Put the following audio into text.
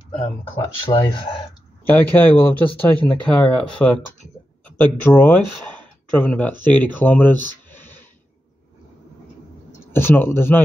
clutch slave. Okay, well, I've just taken the car out for a big drive, driven about 30 kilometers. There's no